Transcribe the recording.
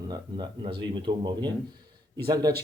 nazwijmy to umownie, i zagrać.